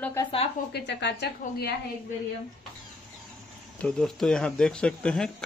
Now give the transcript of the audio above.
लोग का साफ होके चकाचक हो गया है एक बार। तो दोस्तों यहाँ देख सकते हैं।